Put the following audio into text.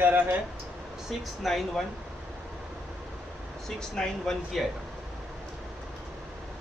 जा रहा है 691, 691 की आइटम।